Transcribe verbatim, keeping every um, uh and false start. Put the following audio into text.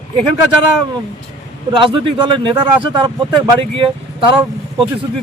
এখানকার যারা উম, রাজনৈতিক দলের নেতারা আছে, তারা প্রত্যেক বাড়ি গিয়ে তারা প্রতিশ্রুতি।